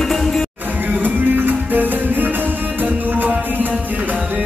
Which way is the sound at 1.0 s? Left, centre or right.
Right.